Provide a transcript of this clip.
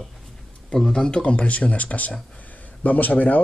Por lo tanto, compresión escasa. Vamos a ver ahora.